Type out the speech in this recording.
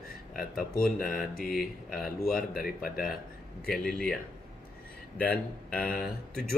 Ataupun di luar daripada Galilea. Dan tujuan